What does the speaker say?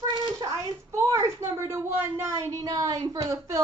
Franchise Force number to 199 for the